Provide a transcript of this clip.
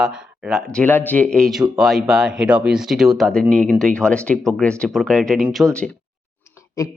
জেলার যে HOI বা head of institute, তাদের নিয়ে কিন্তু এই holistic progress report কার্ডের ট্রেনিং চলছে। একটু।